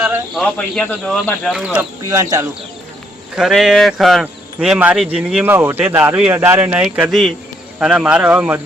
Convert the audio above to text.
હવે પૈસા તો જોવામાં જરૂર. તો પીવાનું ચાલુ કર. ખરેખર મેં મારી જિંદગીમાં હોઠે દારૂ અડારે નહીં કદી, અને મારે હવે.